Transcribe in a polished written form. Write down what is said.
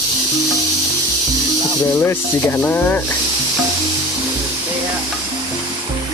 Leuleus jigana.